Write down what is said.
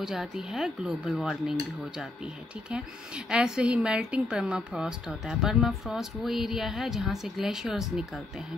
जाती है, global warming भी हो जाती है। ठीक है, ऐसे ही मेल्टिंग परमाफ्रॉस्ट होता है। परमाफ्रॉस्ट वो एरिया है जहाँ से ग्लेशियर्स निकलते हैं।